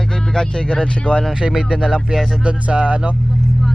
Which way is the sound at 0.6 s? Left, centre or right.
Left.